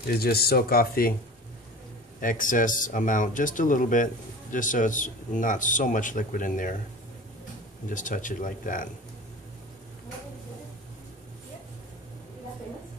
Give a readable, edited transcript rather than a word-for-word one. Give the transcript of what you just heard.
Is just soak off the excess amount just a little bit, just so it's not so much liquid in there. And just touch it like that.